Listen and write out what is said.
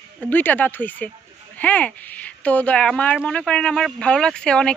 দুইটা দাঁত হইছে। হ্যাঁ, তো আমার মনে করেন আমার ভালো লাগছে অনেক।